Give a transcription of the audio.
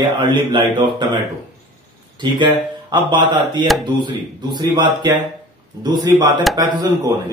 Early blight of tomato. ठीक है, अब बात आती है दूसरी बात क्या है? दूसरी बात है पैथोजन कौन है।